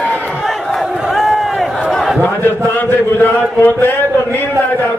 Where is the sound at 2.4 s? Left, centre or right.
Left.